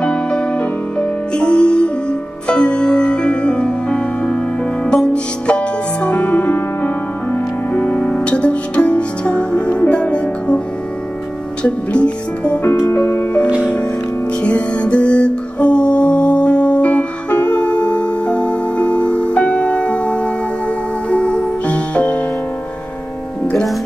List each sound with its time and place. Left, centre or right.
0.0 s music: centre
6.0 s music: left
11.6 s music: left
12.6 s music: left
12.9 s music: left
13.6 s music: left